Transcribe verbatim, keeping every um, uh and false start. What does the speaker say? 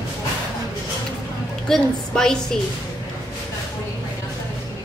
Good and spicy.